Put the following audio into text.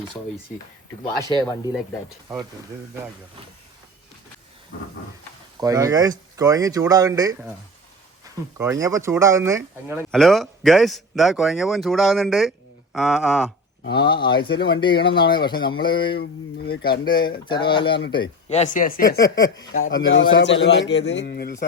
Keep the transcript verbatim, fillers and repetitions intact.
So easy to wash a വണ്ടി like that. Guys, കൊയങ്ങി ചൂടാകുന്നുണ്ട്. കൊയങ്ങിയപ്പോ ചൂടാകുന്നു. Hello guys, ഇതാ കൊയങ്ങിയപ്പോ ചൂടാകുന്നുണ്ട്. ആ ആ ആ ആഴ്ചയിൽ വണ്ടി ചെയ്യണമെന്നാണ്. പക്ഷെ നമ്മള് കറണ്ട് ചെലവാല പറഞ്ഞിട്ടേ. Yes yes yes. അത് നിരുത്സാഹപ്പെടുത്തുന്നുണ്ട്. ചെലവാക്കിയത്. ഉം, നിരുത്സാഹ.